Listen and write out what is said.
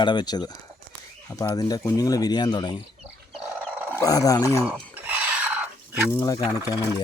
അട വെച്ചത്. അപ്പോൾ അതിന്റെ കുഞ്ഞുങ്ങൾ വിരിയാൻ തുടങ്ങി. അപ്പോൾ അതാണ് ഞാൻ കുഞ്ഞുങ്ങളെ കാണിക്കാൻ വേണ്ടി.